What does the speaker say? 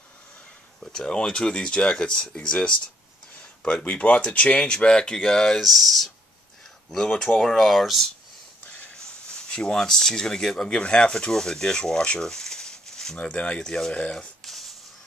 But only two of these jackets exist. But we brought the change back, you guys. A little over $1,200. She's gonna give, I'm giving half a tour for the dishwasher. And then I get the other half.